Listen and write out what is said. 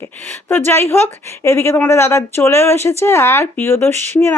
তো যাই হোক, এদিকে তোমাদের দাদা চলেও এসেছে, আর প্রিয়দর্শিনী।